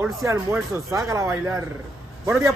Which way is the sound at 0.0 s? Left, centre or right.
Centre.